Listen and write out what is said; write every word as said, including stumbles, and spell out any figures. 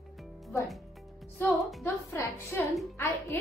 one. So the fraction I ate.